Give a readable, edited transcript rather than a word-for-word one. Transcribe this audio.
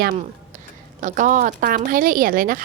ยม แล้วก็ตามให้ละเอียดเลยนะคะ